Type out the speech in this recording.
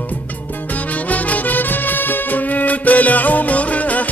كنت العمر.